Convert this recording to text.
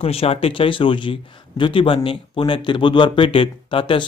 1948 रोजी ज्योतिबांनी पुण्यातील बुधवार पेठेत तात्या.